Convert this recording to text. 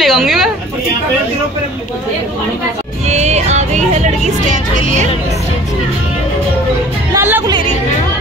लगाऊंगी मैं। ये आ गई है लड़की स्टेज के लिए। लाला गुलेरी।